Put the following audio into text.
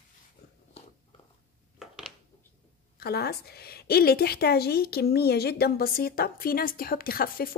خلاص، اللي تحتاجيه كمية جدا بسيطة. في ناس تحب تخففه.